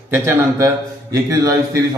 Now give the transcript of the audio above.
त्याच्यानंतर 21, 22, 23.